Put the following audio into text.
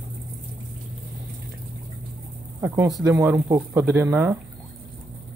A conce demora um pouco para drenar.